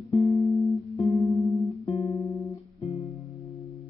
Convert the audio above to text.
(no speech)